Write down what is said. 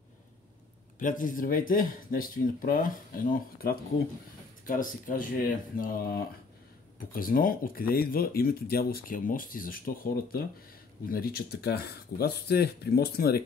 Приятели, здравейте! Днес ще ви направя едно кратко, така да се каже, показно откъде идва името Дяволския мост и защо хората го наричат така. Когато сте при моста на река